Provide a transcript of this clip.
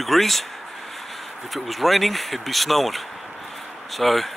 Degrees. If it was raining, it'd be snowing. So